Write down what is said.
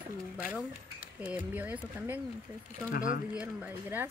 Su varón que envió eso también. Entonces, son dos, dijeron, va, y gracias.